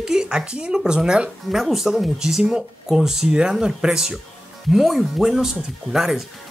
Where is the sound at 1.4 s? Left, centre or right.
Centre.